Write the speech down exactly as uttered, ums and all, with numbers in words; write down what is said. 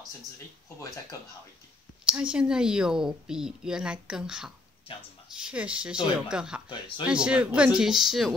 甚至诶会不会再更好一点？他现在有比原来更好，这样子吗？确实是有更好。对，所以但是问题是。